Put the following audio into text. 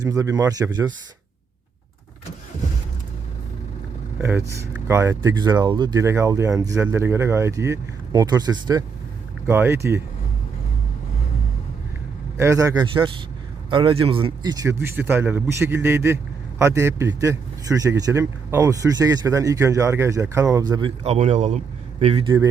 Aracımıza bir marş yapacağız. Evet, gayet de güzel aldı. Direkt aldı yani, dizellere göre gayet iyi. Motor sesi de gayet iyi. Evet arkadaşlar, aracımızın iç ve dış detayları bu şekildeydi. Hadi hep birlikte sürüşe geçelim. Ama sürüşe geçmeden ilk önce arkadaşlar kanalımıza bir abone olalım ve videoyu